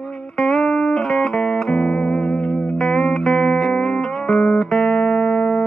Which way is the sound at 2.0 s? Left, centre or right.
Left.